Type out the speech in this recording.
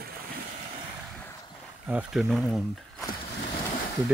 Afternoon. Today.